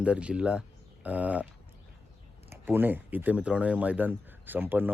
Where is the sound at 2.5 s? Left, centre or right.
Right.